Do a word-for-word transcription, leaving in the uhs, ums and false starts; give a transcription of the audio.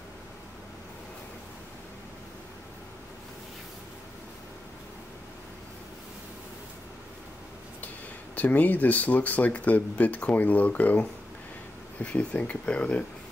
To me, this looks like the Bitcoin logo, if you think about it.